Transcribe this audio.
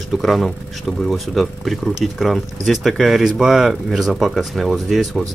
Между краном, чтобы его сюда прикрутить кран. Здесь такая резьба мерзопакостная, вот здесь, вот.